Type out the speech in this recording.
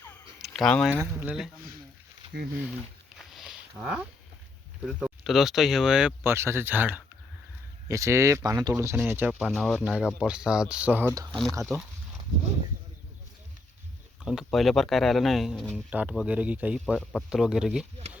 काम आहे ना आपल्याला. तो दोस्त, हे आहे परसाचे झाड. याचे पानं तोडून सनी याच्या पानावर नाही का प्रसाद सहद आम्ही खातो, कारण की पहिले फार काय राहिलं नाही, ताट वगैरे की काही पत्तल वगैरे की.